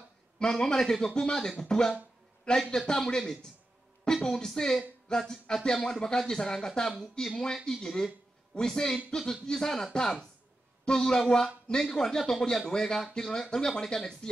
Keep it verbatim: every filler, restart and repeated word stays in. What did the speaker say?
Maundu mamwe marekeretwo kuma thĩ kutua, like the term limit. People would say that ati amwe andu makathiĩcaga tamu imwe igĩrĩ. We say tutithiĩcaga na terms, tuthuragwa ningĩ kwa ndiatongoria andũ wega kĩthurano ta rĩu gĩakwa nĩ kĩa next year.